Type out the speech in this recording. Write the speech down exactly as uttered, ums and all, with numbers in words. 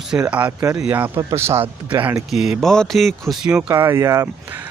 से आकर यहाँ पर प्रसाद ग्रहण किए। बहुत ही खुशियों का या।